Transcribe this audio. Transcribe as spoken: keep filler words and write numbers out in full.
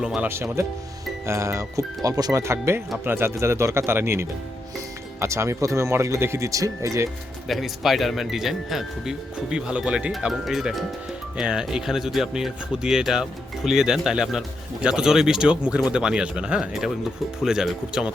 মাল আসছে আমাদের, খুব অল্প সময় থাকবে, আপনারা যাদের যাদের দরকার তারা নিয়ে নেবেন। আচ্ছা, আমি প্রথমে মডেলগুলো দেখিয়ে দিচ্ছি। এই যে দেখেন স্পাইডারম্যান ডিজাইন, হ্যাঁ খুবই খুবই ভালো কোয়ালিটি। এবং এই যে দেখেন, এখানে যদি আপনি ফু দিয়ে এটা ফুলিয়ে দেন তাহলে আপনার যত জোরে বৃষ্টি হোক মুখের মধ্যে পানি আসবে না। হ্যাঁ, এটা কিন্তু ফুলে যাবে, খুব চমৎকার।